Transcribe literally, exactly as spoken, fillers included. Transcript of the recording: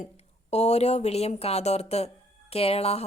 ഓരോ വിളിയും കാതോർത്ത് കേരള.